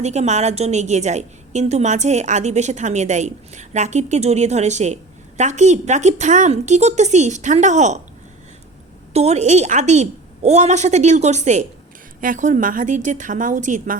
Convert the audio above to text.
মাহাদিকে মারার জন্য এগিয়ে যায়, কিন্তু মাঝে আদিব এসে থামিয়ে দেয়। রাকিবকে জড়িয়ে ধরে সে। রাকিব, রাকিব থাম, কি করতেছিস? ঠান্ডা হ। তোর এই আদিব, ও আমার সাথে ডিল করছে। এখন মাহাদির যে থামা উচিত।